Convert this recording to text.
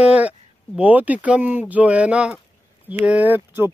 बहुत ही कम जो है ना, ये जो।